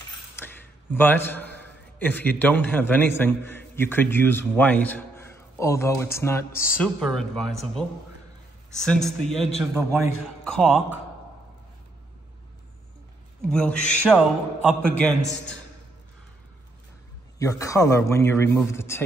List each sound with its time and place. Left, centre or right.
0.4 s a man's voice: centre
8.7 s a man's voice: centre
13.4 s a man's voice: centre
17.4 s a man's voice: centre